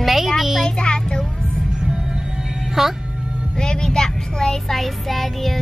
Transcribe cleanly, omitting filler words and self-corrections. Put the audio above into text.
Maybe. That place has those. Huh? Maybe that place I said you.